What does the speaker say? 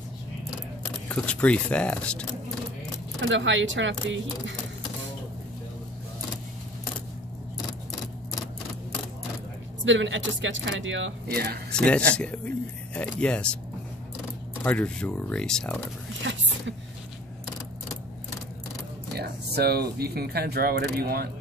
Cooks pretty fast. Depends on how you turn up the heat. It's a bit of an Etch-a-Sketch kind of deal. Yeah. So that's, yes. Harder to erase, however. Yes. Yeah, so you can kind of draw whatever you want.